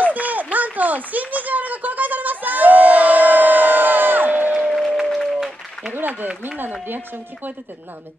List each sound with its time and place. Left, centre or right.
0.0 s a sound: right
5.0 s applause: centre
5.9 s speech: right